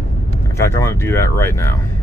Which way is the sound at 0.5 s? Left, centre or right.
Centre.